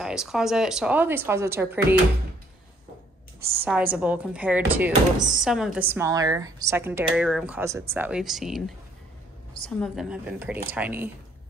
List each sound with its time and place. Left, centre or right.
0.0 s speech: centre
3.6 s speech: centre
9.8 s a woman's voice: centre